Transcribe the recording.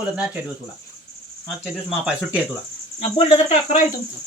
बोलत नाही आजच्या दिवस तुला. आजच्या दिवस माप आहे, सुट्टी आहे तुला. बोललं तर काय खरं आहे तुमचं.